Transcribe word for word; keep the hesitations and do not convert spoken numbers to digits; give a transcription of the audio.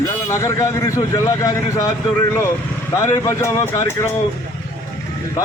ఇవాళ నగర కాంగ్రెస్, జిల్లా కాంగ్రెస్ ఆధ్వర్యంలో తారీ బచావో కార్యక్రమం.